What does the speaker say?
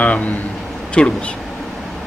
చూడు బాస్.